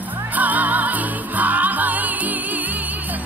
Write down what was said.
Haʻina mai.